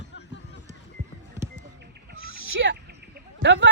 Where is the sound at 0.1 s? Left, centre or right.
Left.